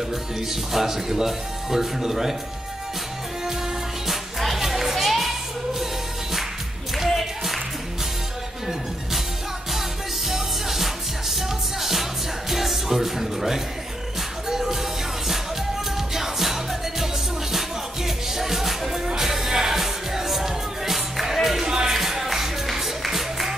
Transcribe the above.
Ever Eastern Classic. Good luck. Quarter turn to the right. Quarter turn to the right.